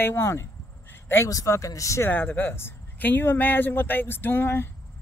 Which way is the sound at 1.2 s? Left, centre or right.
Left.